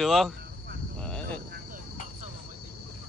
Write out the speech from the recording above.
Được không? Đấy.